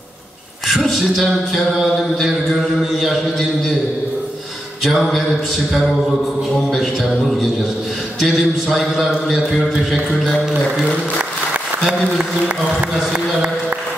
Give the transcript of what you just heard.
Şu sitemkar halimdir, gözümün yaşı dindi. Can verip siper olduk 15 Temmuz gecesi. Dedim, saygılarımı iletiyor, teşekkürlerimi iletiyorum. Hepinizin affına sığınarak.